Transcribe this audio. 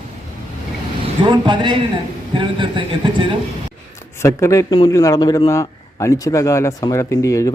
June 17-ന് തിരുവനന്തപുരത്ത് എത്തിച്ചേരും. സെക്രട്ടേറിയറ്റിന് മുന്നിൽ നടന്നുവരുന്ന അനിശ്ചിതകാല സമരത്തിന്റെ